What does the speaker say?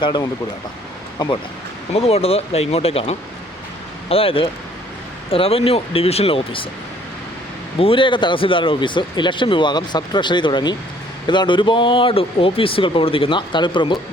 മുമ്പിൽ കൂടെ കേട്ടോ. പോട്ടെ, നമുക്ക് പോകേണ്ടത് ഇങ്ങോട്ടേക്കാണ്. അതായത് revenue divisional office, ഭൂരേഖ തഹസിൽദാരുടെ office, election വിഭാഗം, സബ് ട്രഷറി തുടങ്ങി ഏതാണ്ട് ഒരുപാട് ഓഫീസുകൾ പ്രവർത്തിക്കുന്ന തളിപ്പറമ്പ്.